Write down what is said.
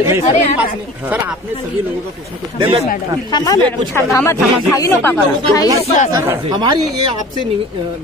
Sir, आपने सभी लोगों का कुछ ना कुछ थांबा, थांबा, घाई नका करू. सर, हमारी ये आपसे।